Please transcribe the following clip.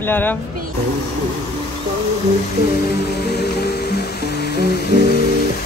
Bilərəm.